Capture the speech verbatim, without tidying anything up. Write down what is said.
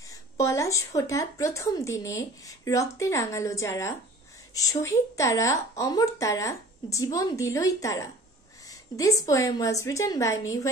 পলাশ ফোটা প্রথম দিনে রক্তে রাঙালো যারা, শহীদ তারা অমর তারা, জীবন দিলই তারা। This poem was written by me.